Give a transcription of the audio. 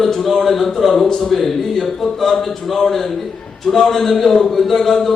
ಚುನಾವಣೆ ನಂತರ ಲೋಕಸಭೆಯಲ್ಲಿ 76ನೇ ಚುನಾವಣೆಯಲ್ಲಿ ಅವರು ಇಂದಿರಾ ಗಾಂಧಿ.